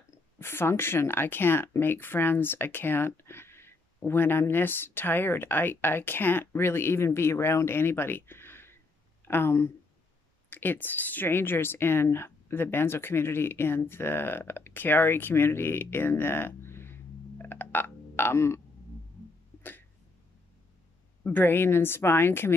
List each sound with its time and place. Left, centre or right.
0.4 s speech: left
21.2 s speech: left